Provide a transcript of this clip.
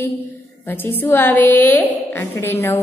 પછી શું આવે? આઠડે 9.